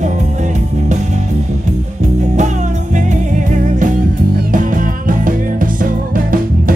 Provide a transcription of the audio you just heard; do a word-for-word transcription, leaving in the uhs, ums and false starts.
Lonely. What a man, and I'm not afraid to show it.